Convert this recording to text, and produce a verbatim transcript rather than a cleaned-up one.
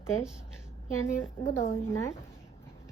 Yani bu da orijinal.